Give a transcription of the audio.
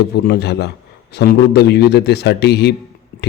पूर्ण झाला. समृद्ध विविधतेसाठी ही.